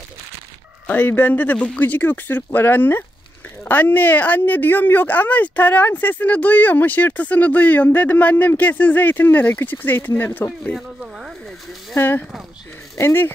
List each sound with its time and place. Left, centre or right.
0.8 s a woman's voice: left
11.9 s a woman's voice: left